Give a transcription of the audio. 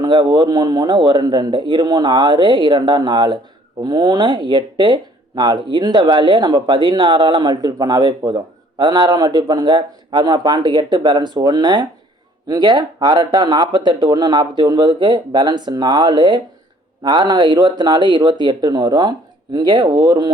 ஒரு 3 3, ஒரு 2 2, இரு 3 6, இரண்டா 4, 3 8 4. இந்த வேல்யூ நம்ம 16ஆல் மல்டிபிள் பண்ணாவே போதும். 16ஆல் மல்டிபிள் பண்ணுங்கள். 6 3 12, 8, பேலன்ஸ் 1. இங்கே ஆறெட்டா 48, 1 49க்கு பேலன்ஸ் 4. 6 நாங்கள் 24, 28ன்னு வரும். இங்கே ஒரு.